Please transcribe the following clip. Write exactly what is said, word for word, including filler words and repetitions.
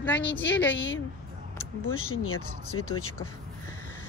Одна неделя и больше нет цветочков.